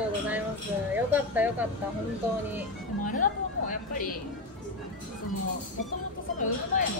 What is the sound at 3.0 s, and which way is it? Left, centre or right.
A woman's voice, centre.